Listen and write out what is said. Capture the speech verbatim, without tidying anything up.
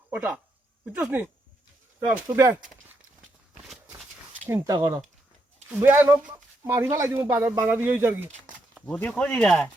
ওটা, বুঝছস নি? চল তুই বেয়াই, চিন্তা করো, বেয়াই মারি ফেলাই দিব, বাধা বাধা দিয়ে হয়েছে আর কি। বৌদি কই দিলা?